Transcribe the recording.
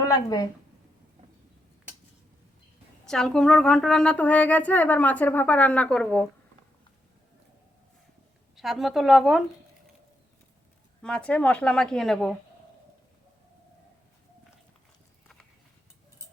লাগবে। চাল কুমড়োর ঘন্ট রান্না তো হয়ে গেছে, এবার মাছের ভাপা রান্না করব। স্বাদ মতো লবণ, মাছে মশলা মাখিয়ে নেব।